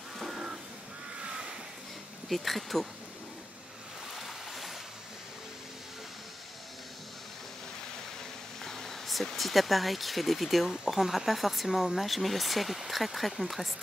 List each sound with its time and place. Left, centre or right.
1.2 s crow: right
2.2 s speech: centre
4.1 s boat: centre
8.6 s a sound: centre
9.4 s speech: centre